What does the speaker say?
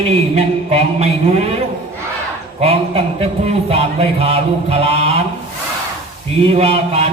นี่แม่นกองไม่ดู กองตั้งแต่ผู้สร้างไว้ทาลูกทลาน ที่ว่าการ